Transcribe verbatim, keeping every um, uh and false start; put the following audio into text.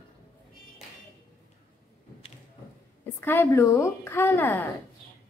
Sky blue color.